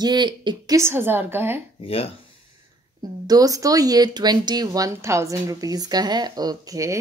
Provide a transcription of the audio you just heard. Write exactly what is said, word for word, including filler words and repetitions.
ये इक्कीस हजार का है। Yeah. दोस्तों, ये twenty one thousand rupees का है। ओके।